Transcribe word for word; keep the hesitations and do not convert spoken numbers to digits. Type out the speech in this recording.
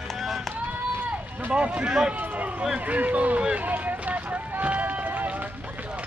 Ball, two strikes.